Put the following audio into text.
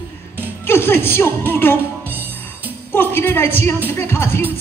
叫做张福龙。我今日来车是欲跤手。